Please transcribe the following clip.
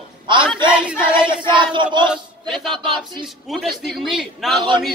Αν θέλεις να λέγεσαι άνθρωπος, δεν θα πάψεις ούτε στιγμή να αγωνίζεσαι.